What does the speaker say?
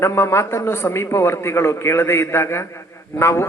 ನಮ್ಮ ಮಾತನ್ನು ಸಮೀಪವರ್ತಿಗಳು ಕೇಳದೇ ಇದ್ದಾಗ ನಾವು.